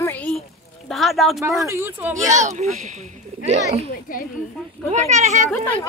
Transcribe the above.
I'm gonna eat the hot dogs burnt. Yeah. Yeah. I gotta have.